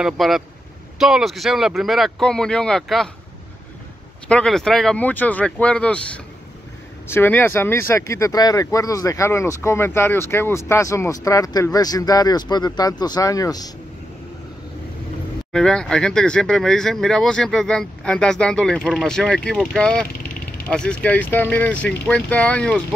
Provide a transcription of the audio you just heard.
Bueno, para todos los que hicieron la primera comunión acá, espero que les traiga muchos recuerdos. Si venías a misa aquí te trae recuerdos, déjalo en los comentarios. Qué gustazo mostrarte el vecindario después de tantos años. Y vean, hay gente que siempre me dice, mira, vos siempre andás dando la información equivocada. Así es que ahí está, miren, 50 años.